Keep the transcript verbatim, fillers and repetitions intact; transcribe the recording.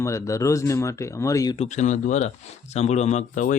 તમારે દરરોજને માટે અમારી યુટ્યુબ ચેનલ દ્વારા સાંભળવા માગતા હોય.